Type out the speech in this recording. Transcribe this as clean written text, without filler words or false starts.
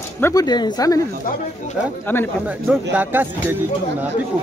People dey inside. How many people? Eh? How many people? No, na cast dem dey do na people.